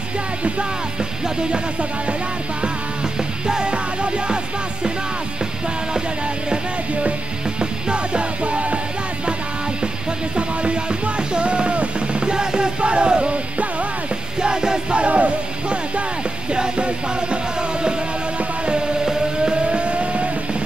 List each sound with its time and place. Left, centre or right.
3.4 s music: right
3.7 s music: right
7.9 s music: right
10.3 s music: right
12.3 s music: right
14.4 s music: right
15.0 s music: right
16.5 s music: right
19.7 s music: right